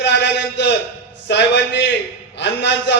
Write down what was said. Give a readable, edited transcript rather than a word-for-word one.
आल्यानंतर साहेबांनी अण्णांचा.